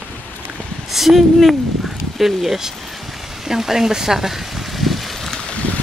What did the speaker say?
Sini de Liège yang paling besar.